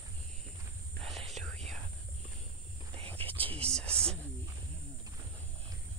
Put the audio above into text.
Hallelujah. Thank you, Jesus.